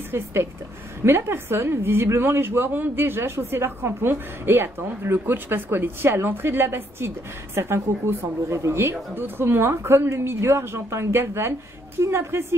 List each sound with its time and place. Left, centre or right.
0.1 s a woman's voice: right